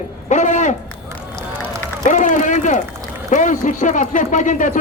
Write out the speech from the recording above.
बरोबर आहे? बरोबर आहे सगळ्यांचं? दोन शिक्षक असलेच पाहिजे. त्याच्या.